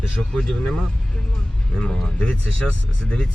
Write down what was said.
Пішоходів нема? Нема. Нема. Дивіться, зараз дивіться.